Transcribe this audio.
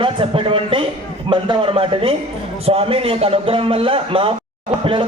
చెప్పేటువంటి మంత్రం అన్నమాట ఇది. స్వామి, నీ యొక్క అనుగ్రహం వల్ల మా పిల్లలు.